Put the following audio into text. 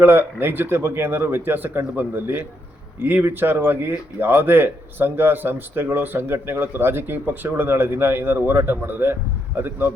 ನೈಜತೆ ಬಗ್ಗೆ ಏನಾದ್ರು ವ್ಯತ್ಯಾಸ ಕಂಡು ಬಂದಲ್ಲಿ ಈ ವಿಚಾರವಾಗಿ ಯಾವುದೇ ಸಂಘ ಸಂಸ್ಥೆಗಳು, ಸಂಘಟನೆಗಳು ಅಥವಾ ರಾಜಕೀಯ ಪಕ್ಷಗಳು ನಾಳೆ ದಿನ ಏನಾದ್ರು ಹೋರಾಟ ಮಾಡಿದ್ರೆ ಅದಕ್ಕೆ ನಾವು.